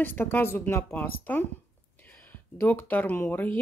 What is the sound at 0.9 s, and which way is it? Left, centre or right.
Speech, left.